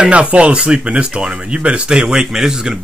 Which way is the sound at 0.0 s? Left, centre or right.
Right.